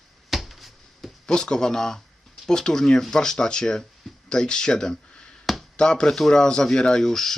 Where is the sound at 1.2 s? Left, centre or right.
Centre.